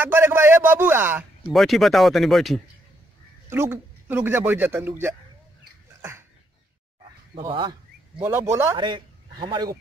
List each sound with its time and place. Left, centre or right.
0.0 s speech: centre
3.4 s speech: centre
7.4 s speech: centre